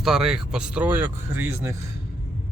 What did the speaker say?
Старих постройок різних.